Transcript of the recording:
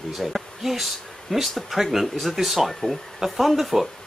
Yes, Mr. Pregnant is a disciple of Thunderfoot.